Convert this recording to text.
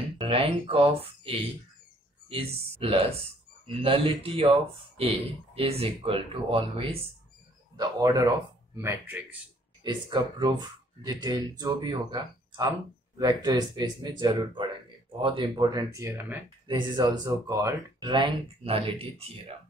Rank of A is plus nullity of A is equal to always the order of matrix. इसका proof detail जो भी होगा हम vector space में जरूर पढ़ेंगे, बहुत इंपॉर्टेंट थियरम है। This is also called rank nullity theorem.